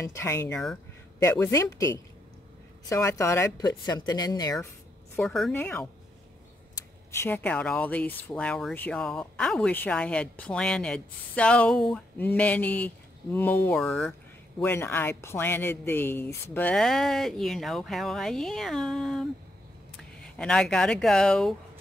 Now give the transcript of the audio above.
Container that was empty. So I thought I'd put something in there for her now. Check out all these flowers, y'all. I wish I had planted so many more when I planted these, but you know how I am. And I gotta go.